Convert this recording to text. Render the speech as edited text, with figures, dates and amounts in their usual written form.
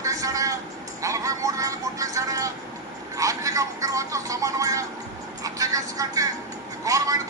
వేశాడయా, 43,000 కోట్లు వేశాడయా. ఆర్థిక ఉగ్రవాదంతో సమానమయ్యా. హత్య కేసు కంటే ఘోరమైన.